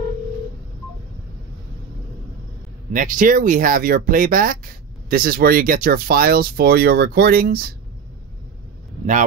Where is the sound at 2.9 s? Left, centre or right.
Right.